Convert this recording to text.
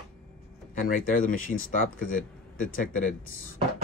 And right there, the machine stopped because it detected it's